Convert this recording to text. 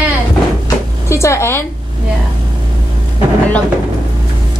Teacher N? Yeah. I love you.